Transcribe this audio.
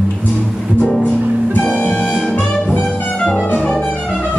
(no speech)